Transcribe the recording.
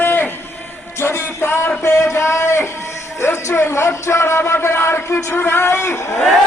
যদি পার পেয়ে যায়, এর চেয়ে লজ্জার আমাদের আর কিছু নাই।